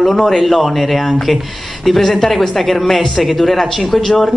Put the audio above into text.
L'onore e l'onere anche di presentare questa kermesse che durerà 5 giorni.